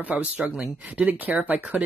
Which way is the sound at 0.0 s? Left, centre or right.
Right.